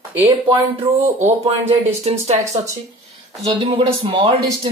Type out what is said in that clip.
ଏ point ରୁ ଓ point ଯାଏ distance ଟା x ଅଛି। ତ ଯଦି ମୁଁ ଗୋଟେ ସ୍ମଲ ଡିଷ୍ଟାନ୍ସ।